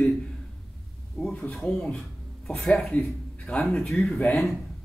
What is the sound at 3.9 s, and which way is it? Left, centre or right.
Speech, centre.